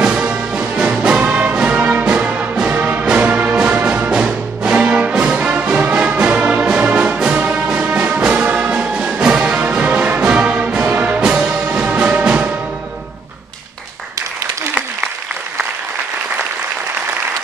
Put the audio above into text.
(no speech)